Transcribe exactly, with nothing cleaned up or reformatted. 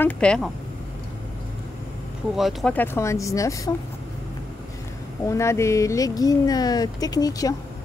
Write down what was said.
Cinq paires pour trois quatre-vingt-dix-neuf. On a des leggings techniques.